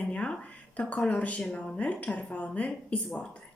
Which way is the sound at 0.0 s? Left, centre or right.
Centre.